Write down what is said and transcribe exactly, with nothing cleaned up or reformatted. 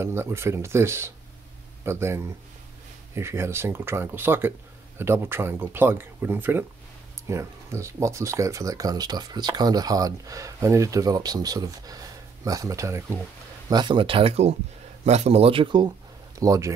And that would fit into this, but then if you had a single triangle socket, a double triangle plug wouldn't fit it. You know, there's lots of scope for that kind of stuff, but it's kind of hard. I need to develop some sort of mathematical, mathematical, mathematical logic.